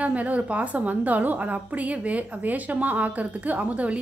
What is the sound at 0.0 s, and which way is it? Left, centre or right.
A woman's voice, right.